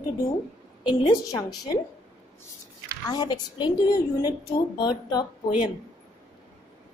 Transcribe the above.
To do English Junction. I have explained to you Unit 2 Bird Talk poem.